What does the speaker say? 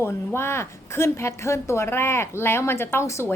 นว่าขึ้น pattern ตัวแรกแล้วมันจะต้องสวย